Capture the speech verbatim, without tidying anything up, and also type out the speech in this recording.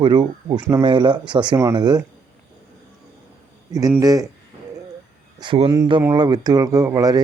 ഒരു ഉഷ്ണമേഖലാ സസ്യമാണിത്. ഇതിന്റെ സുഗന്ധമുള്ള വിത്തുകൾക്ക് വളരെ.